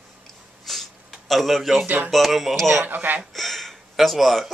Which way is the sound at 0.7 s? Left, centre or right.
Centre.